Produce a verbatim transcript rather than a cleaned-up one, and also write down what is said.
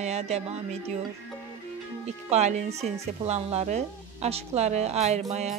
Devam ediyor. İkbal'in sinsi planları aşkları ayırmaya.